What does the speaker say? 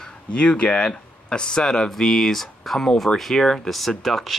You get a set of these, come over here, the Siduction